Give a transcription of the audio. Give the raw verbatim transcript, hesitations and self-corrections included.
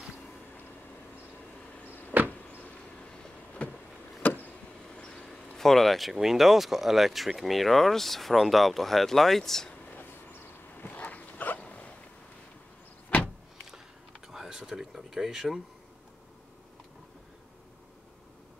Four electric windows, got electric mirrors, front auto headlights. Car has satellite navigation.